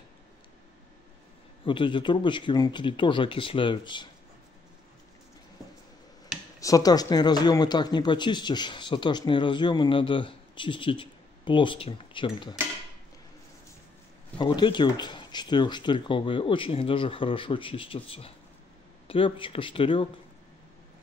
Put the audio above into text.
Вот эти трубочки внутри тоже окисляются. Саташные разъемы так не почистишь. Саташные разъемы надо чистить плоским чем-то. А вот эти вот четырехштырьковые очень даже хорошо чистятся. Тряпочка, штырек.